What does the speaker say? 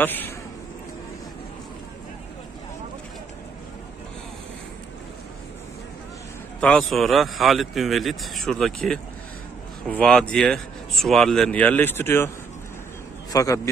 Daha sonra Halid bin Velid şuradaki vadiye süvarilerini yerleştiriyor. Fakat